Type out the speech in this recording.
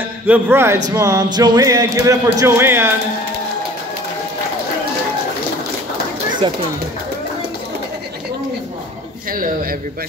The bride's mom, Joanne. Give it up for Joanne. Stephanie. Hello, everybody.